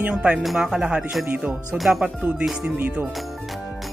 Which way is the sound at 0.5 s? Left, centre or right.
Centre.